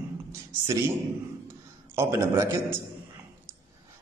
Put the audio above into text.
3 open a bracket.